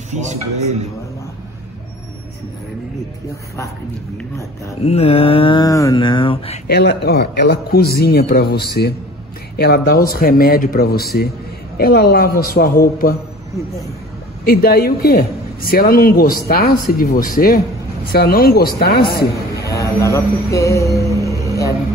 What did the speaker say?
Difícil pra ele. Senão ela me metia a faca em mim e matava. Não, não. Ela, ó, ela cozinha pra você. Ela dá os remédios pra você. Ela lava a sua roupa. E daí? E daí o quê? Se ela não gostasse de você, se ela não gostasse... Ela lava porque ela